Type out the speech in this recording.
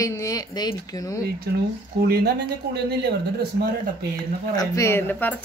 കഴിഞ്ഞ് ദേ ഇരിക്കണു. ഇരിക്കണു. കുളിന്ന് പറഞ്ഞു കഴിഞ്ഞാൽ കുളിയൊന്നുമില്ല, വെറുതെ ഡ്രസ്സ് മാറിട്ടാ. പേരിനെ പറയുന്നത്. പേരിന്.